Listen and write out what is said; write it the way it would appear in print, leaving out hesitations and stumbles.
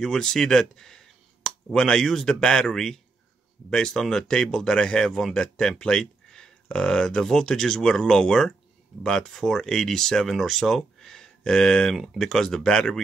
You will see that when I use the battery, based on the table that I have on that template, the voltages were lower, about 487 or so, because the battery